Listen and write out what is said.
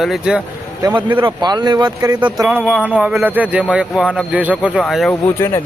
છે. તેમજ મિત્રો, પાલની વાત કરીએ તો ત્રણ વાહનો આવેલા છે, જેમાં એક વાહન આપ જોઈ શકો છો અહીંયા ઊભું છે ને.